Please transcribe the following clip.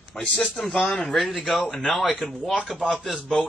My system's on and ready to go, and now I could walk about this boat.